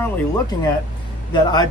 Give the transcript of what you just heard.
Currently looking at that I